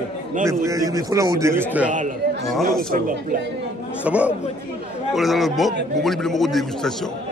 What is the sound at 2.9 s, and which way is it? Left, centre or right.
Speech, right.